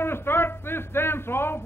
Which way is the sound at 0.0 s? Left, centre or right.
Left.